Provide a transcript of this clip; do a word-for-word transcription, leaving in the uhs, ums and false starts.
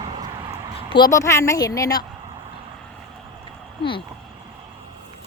ผัวบ่ผ่านมาเห็นเนี่ยเนาะ อืม